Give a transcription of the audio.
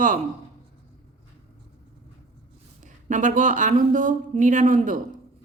কম। Number গ, আনন্দ নিরানন্দ।